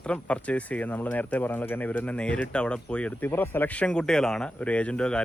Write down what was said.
Purchase ചെയ്യുക. നമ്മൾ നേരത്തെ പറഞ്ഞ പോലെ തന്നെ ഇവർ തന്നെ നേരിട്ട് അവിടെ പോയി എടുത്ത് ഇവരുടെ സെലക്ഷൻ കുട്ടികളാണ്. ഒരു ഏജന്റോ.